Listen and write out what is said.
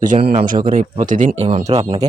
দুজনের নাম সহকারে প্রতিদিন এই মন্ত্র আপনাকে।